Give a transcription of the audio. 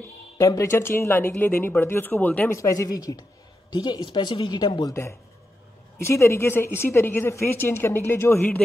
Temperature change लाने के लिए देनी पड़ती है, उसको बोलते हैं हम स्पेसिफिक हीट, ठीक है, स्पेसिफिक हीट हम बोलते हैं। इसी तरीके से फेज चेंज करने के लिए जो हीट।